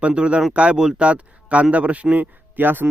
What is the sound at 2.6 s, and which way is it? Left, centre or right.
Speech, right.